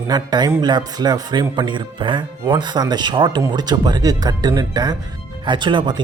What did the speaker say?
Time லேப்ஸில் frame பண்ணியிருப்பேன். Once அந்த short முடித்த பிறகு கட்டுன்னுட்டேன். ஆக்சுவலாக.